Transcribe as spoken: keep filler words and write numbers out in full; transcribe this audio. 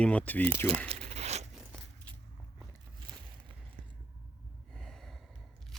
Твітю.